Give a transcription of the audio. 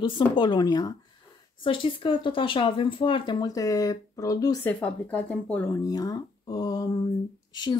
Produs în Polonia. Să știți că tot așa avem foarte multe produse fabricate în Polonia și în